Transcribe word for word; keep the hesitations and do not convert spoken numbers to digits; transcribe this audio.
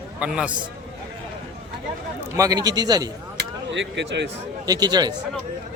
पन्नास. मागणी किती झाली? एक्केचाळीस. एक्केचाळीस.